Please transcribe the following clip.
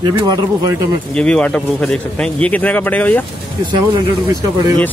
ये भी waterproof item है। ये भी वाटरप्रूफ है, देख सकते हैं। ये कितने का पड़ेगा भैया? ये 700 रुपीज का पड़ेगा। ये।